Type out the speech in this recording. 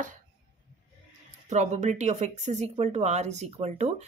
Probability of X is equal to R is equal to